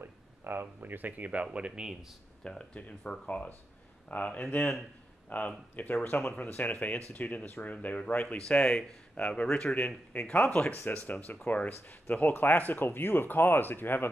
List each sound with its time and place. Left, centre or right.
0.0 s a sound: right
0.7 s speech: right; by 2.1 s centre
2.4 s speech: centre
6.0 s speech: left
6.3 s speech: left
9.8 s speech: left